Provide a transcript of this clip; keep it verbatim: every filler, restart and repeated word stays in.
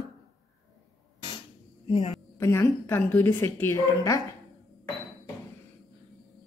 ഇനി അപ്പം ഞാൻ തന്തൂരി സെറ്റ് ചെയ്തിട്ടുണ്ട്.